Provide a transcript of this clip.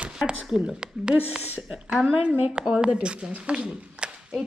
প্যাডসগুলো, this almond make all the difference, বুঝলি? এই।